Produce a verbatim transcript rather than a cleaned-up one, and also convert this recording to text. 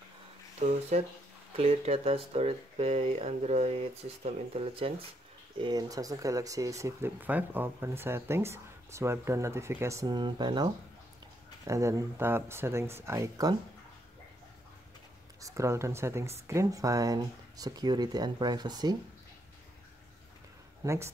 To set clear data stored by Android System Intelligence in Samsung Galaxy Z Flip five, open settings, swipe down notification panel, and then tap settings icon. Scroll down settings screen, find security and privacy. Next,